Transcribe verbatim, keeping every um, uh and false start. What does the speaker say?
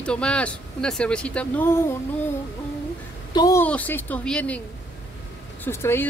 Más, una cervecita. No, no, no. Todos estos vienen sustraídos.